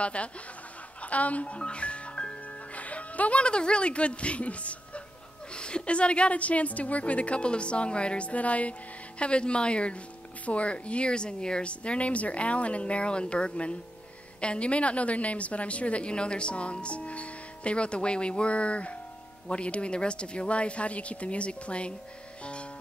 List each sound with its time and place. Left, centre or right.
0.0 s speech: left
1.0 s music: left
5.5 s a woman's voice: left
22.4 s music: left